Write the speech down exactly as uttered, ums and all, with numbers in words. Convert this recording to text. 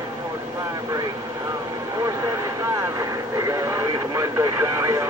Fire break. Uh, four seventy-five. They got all these mud ducks out here.